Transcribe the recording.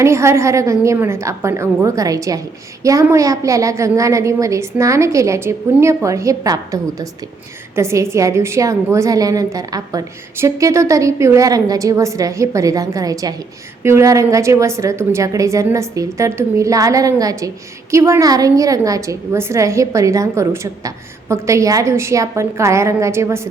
आणि हर हर गंगे म्हणत आपण अंघोळ करायची आहे. यामुळे आपल्याला गंगा नदीमध्ये स्नान केल्याचे पुण्यफळ हे प्राप्त होत असते. तसेच या दिवशी अंघोळ झाल्यानंतर आपण शक्यतो तरी पिवळ्या रंगाचे वस्त्र हे परिधान करायचे आहे. पिवळ्या रंगाचे वस्त्र तुमच्याकडे जर नसतील तर तुम्ही लाल रंगाचे किंवा नारंगी रंगाचे वस्त्र हे परिधान करू शकता. फक्त या दिवशी आपण काळ्या रंगाचे वस्त्र.